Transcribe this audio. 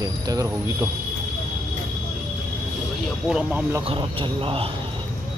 देखते अगर होगी तो। भैया पूरा मामला खराब चल रहा।